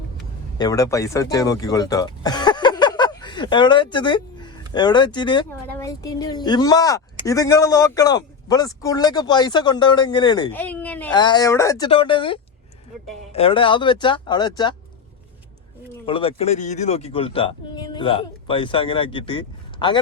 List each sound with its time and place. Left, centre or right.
0.6 s speech: centre
16.0 s speech: centre